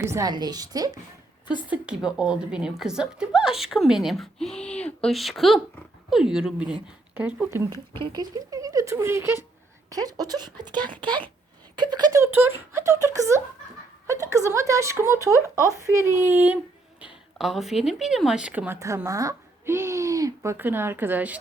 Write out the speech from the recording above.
Güzelleşti. Fıstık gibi oldu benim kızım. Değil mi aşkım benim? Aşkım. Uyuyorum benim. Gel bakayım, gel gel gel gel, gel, otur buraya gel. Gel otur hadi gel gel. Köpek hadi otur. Hadi otur kızım. Hadi kızım, hadi aşkım otur. Aferin. Aferin benim aşkıma, tamam. Bakın arkadaşlar.